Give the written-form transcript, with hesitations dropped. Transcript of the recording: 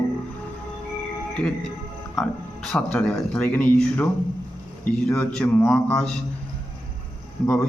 ঠিক আছে, আর 7টা দেওয়া আছে। তাহলে এখানে ইসরো হচ্ছে মহাকাশ।